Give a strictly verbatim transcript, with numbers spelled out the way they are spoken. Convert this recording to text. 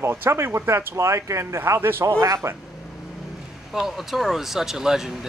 Tell me what that's like and how this all happened. Well, El Toro is such a legend.